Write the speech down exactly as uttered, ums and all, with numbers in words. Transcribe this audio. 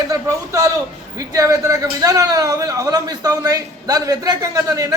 కేంద్ర ప్రభుత్వాలు విద్యా వ్యతిరేక విధానాలను అవలంబిస్తూ ఉన్నాయి. దాని వ్యతిరేకంగా దాన్ని.